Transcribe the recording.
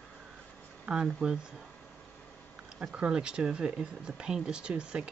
And with acrylics too, if the paint is too thick,